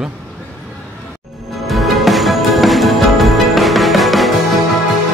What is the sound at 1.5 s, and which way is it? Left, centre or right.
Music, centre.